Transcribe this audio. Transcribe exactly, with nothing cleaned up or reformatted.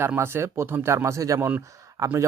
চার মাসে, প্রথম চার মাসে যেমন আপনি।